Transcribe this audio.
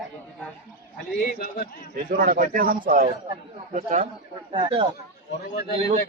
এই জোড়াটা কয়টা দাম চাও?